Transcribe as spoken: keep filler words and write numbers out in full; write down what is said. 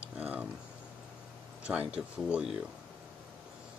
um, trying to fool you.